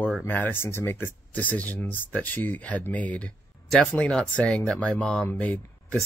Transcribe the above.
Madison to make the decisions that she had made. Definitely not saying that my mom made the